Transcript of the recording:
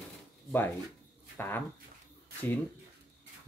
7, 8, 9.